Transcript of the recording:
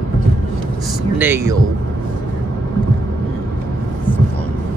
Snail.